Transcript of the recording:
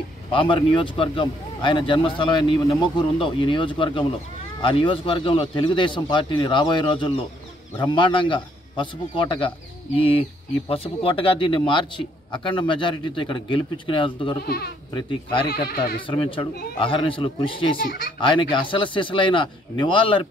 పామర్రు నియోజకవర్గం ఆయన జన్మస్థలమైన నిమ్మకూరు ఉందో ఈ నియోజకవర్గంలో, ఆ నియోజకవర్గంలో తెలుగుదేశం పార్టీని రాబోయే రోజుల్లో బ్రహ్మాండంగా పసుపు కోటగా ఈ పసుపు కోటగా దీన్ని మార్చి అఖండ మెజారిటీతో ఇక్కడ గెలిపించుకునేంత వరకు ప్రతి కార్యకర్త విశ్రమించడు. అహర్నిశలు కృషి చేసి ఆయనకి అసలు సిసలైన నివాళులు.